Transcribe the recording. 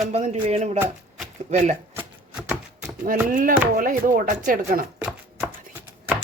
150 രൂപയാണ് ഇവിടെ വില. നല്ല പോലെ ഇത് ഉടച്ചെടുക്കണം.